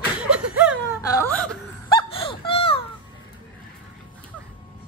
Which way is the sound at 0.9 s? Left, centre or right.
Centre.